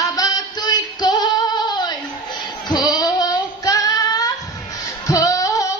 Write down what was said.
বাবা তুই কই? খোকা।